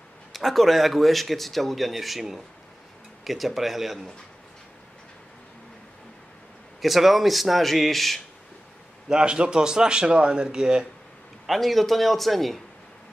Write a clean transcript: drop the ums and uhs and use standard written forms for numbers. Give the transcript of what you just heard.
Ako reaguješ, keď si ťa ľudia nevšimnú? Keď ťa prehliadnú? Keď sa veľmi snažíš, dáš do toho strašne veľa energie a nikto to neocení.